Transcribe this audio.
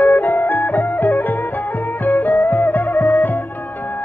(no speech)